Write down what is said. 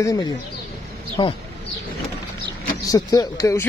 مليون. ها 6.